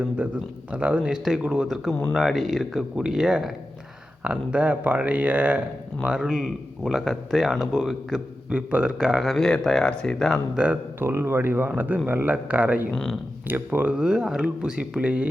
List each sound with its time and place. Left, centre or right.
0.2 s speech: right
1.0 s speech: centre
1.6 s speech: centre
2.9 s speech: centre
4.2 s speech: centre
6.0 s speech: centre
8.4 s speech: centre
10.5 s speech: centre
11.0 s speech: right; by 15.3 s centre